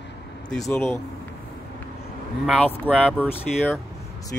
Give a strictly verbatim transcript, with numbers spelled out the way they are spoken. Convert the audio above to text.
These little mouth grabbers here. So you